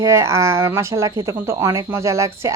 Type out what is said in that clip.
আর মাশাআল্লাহ খেতে কিন্তু অনেক মজা লাগছে।